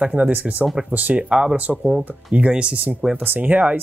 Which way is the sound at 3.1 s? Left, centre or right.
Right.